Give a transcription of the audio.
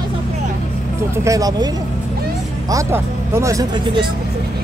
Tu quer ir lá no William? Ah, tá. Então nós entramos aqui nesse.